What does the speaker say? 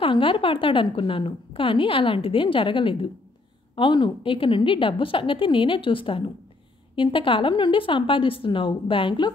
కంగారు పడతాడనుకున్నాను, కానీ అలాంటిదేం జరగలేదు. అవును, ఇక నుండి డబ్బు సంగతి నేనే చూస్తాను. ఇంతకాలం నుండి సంపాదిస్తున్నావు, బ్యాంకులో.